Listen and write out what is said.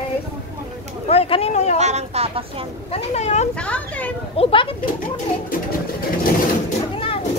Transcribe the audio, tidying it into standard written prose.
Hoy, kanino yun? Parang tapas yan. Kanino yun? Sa akin. Oh, bakit di mo kunin? Akin na.